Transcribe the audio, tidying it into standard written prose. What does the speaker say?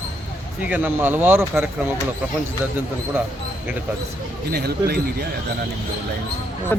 ಹೀಗೆ ನಮ್ಮ ಹಲವಾರು ಕಾರ್ಯಕ್ರಮಗಳು ಪ್ರಪಂಚದಾದ್ಯಂತ ಕೂಡ ನಡೀತಾ ಇದೆ ಸರ್. ಇನ್ನು ಹೆಲ್ಪ್ ಲೈನ್ ಇದೆಯಾ ಯಾವ್ದಾನ ನಿಮ್ಮದು ಲಯನ್ಸ್?